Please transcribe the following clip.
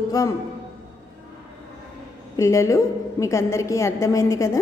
పిల్లలు, మీకు అందరికీ అర్థమైంది కదా?